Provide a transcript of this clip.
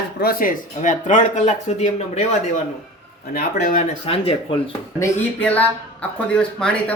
Process હવે આ 3 કલાક સુધી એમને રહેવા દેવાનું અને આપણે હવે આને સાંજે ખોલશું. અને એ પહેલા આખો દિવસ પાણી.